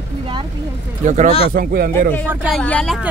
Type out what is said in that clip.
Cuidar, fíjese. Yo creo que son cuidanderos. Porque allá las que